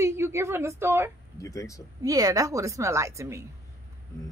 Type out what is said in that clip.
You get from the store? You think so? Yeah, that's what it smelled like to me.